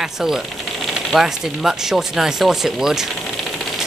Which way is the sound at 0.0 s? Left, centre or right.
Centre.